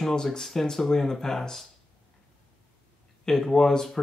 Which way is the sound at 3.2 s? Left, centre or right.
Centre.